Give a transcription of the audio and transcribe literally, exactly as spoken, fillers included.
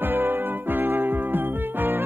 (no speech)